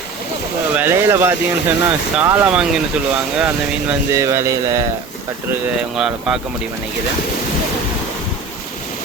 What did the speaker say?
இப்போ விலையில பார்த்தீங்கன்னு சொன்னால் சாலவாங்கன்னு சொல்லுவாங்க. அந்த மீன் வந்து விலையில பற்றுக்க உங்களால் பார்க்க முடியும்னு நினைக்கிறேன்.